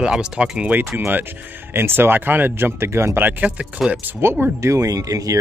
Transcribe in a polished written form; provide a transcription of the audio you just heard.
I was talking way too much, and so I kind of jumped the gun, but I kept the clips. What we're doing in here